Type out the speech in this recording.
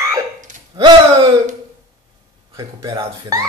Ah! Recuperado, finalmente.